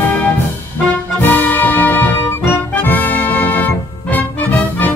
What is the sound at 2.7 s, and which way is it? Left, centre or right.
Music, left.